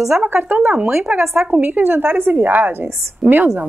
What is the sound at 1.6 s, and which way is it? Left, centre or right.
Speech, right.